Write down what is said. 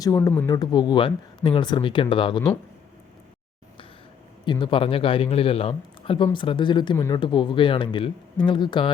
കൊണ്ട് മുന്നോട്ട് പോകുവാൻ നിങ്ങൾ ശ്രമിക്കേണ്ടതാകുന്നു. ഇന്ന് പറഞ്ഞ കാര്യങ്ങളിലെല്ലാം അല്പം ശ്രദ്ധ ചെലുത്തി മുന്നോട്ട് പോവുകയാണെങ്കിൽ നിങ്ങൾക്ക്.